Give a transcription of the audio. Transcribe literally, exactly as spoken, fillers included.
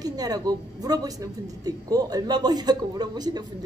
했냐라고 물어보시는 분들도 있고 얼마 버냐고 물어보시는 분들.